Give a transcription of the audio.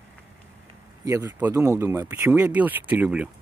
Я тут подумал, думаю, почему я белочек-то люблю?